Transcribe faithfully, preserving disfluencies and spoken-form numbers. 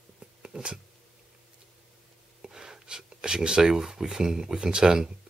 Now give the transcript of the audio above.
As you can see, we can we can turn.